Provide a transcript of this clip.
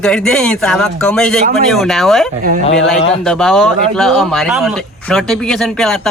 કરી દે તો આમાં કમાઈ જાય, પણ એવું ના હોય. બેલ આઇકન દબાવો એટલે અમારી નોટિફિકેશન પેલા.